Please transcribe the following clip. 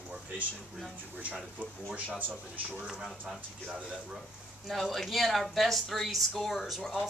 More patient? Were you trying to put more shots up in a shorter amount of time to get out of that rut? No, again, our best three scorers were all